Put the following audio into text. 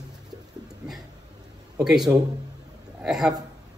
Okay, so I have